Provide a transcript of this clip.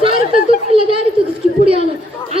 सारखं दुखलं गाडीत होतीस की पुढे आलं.